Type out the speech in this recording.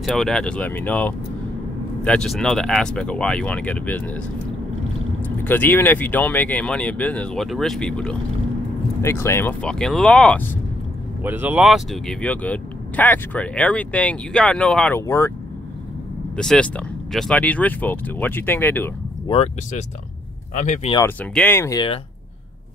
Tell that, just let me know. That's just another aspect of why you want to get a business. Because even if you don't make any money in business, what do rich people do? They claim a fucking loss. What does a loss do? Give you a good tax credit. Everything, you got to know how to work the system. Just like these rich folks do. What you think they do? Work the system. I'm hipping y'all to some game here.